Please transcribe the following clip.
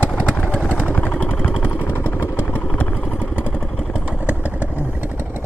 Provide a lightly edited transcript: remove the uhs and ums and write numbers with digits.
(no speech)